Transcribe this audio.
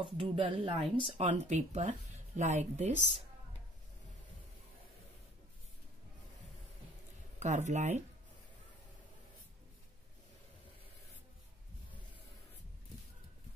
Of doodle lines on paper like this curved line.